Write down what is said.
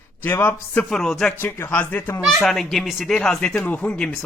Cevap 0 olacak çünkü Hazreti Musa'nın gemisi değil, Hazreti Nuh'un gemisi.